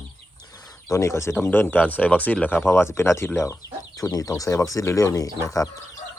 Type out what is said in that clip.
ตัวนี้ก็สิดำเนินการใส่วัคซีนแหละครับเพราะว่าสิเป็นอาทิตย์แล้ว ชุดนี้ต้องใส่วัคซีนเร็วๆนี้นะครับ